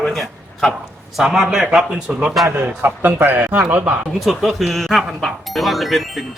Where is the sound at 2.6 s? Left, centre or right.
Right.